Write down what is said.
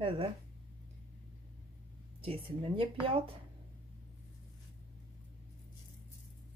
Edhe qesim në një pjatë.